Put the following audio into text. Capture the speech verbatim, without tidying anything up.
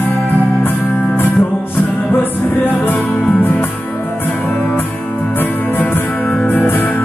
Должен быть рядом.